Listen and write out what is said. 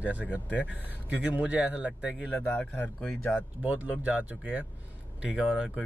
जैसे करते हैं, क्योंकि मुझे ऐसा लगता है कि लद्दाख हर कोई जा, बहुत लोग जा चुके हैं, ठीक है, और हर कोई।